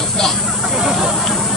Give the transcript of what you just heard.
No.